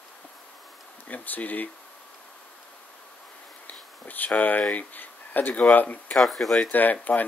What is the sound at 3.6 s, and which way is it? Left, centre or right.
Speech, left.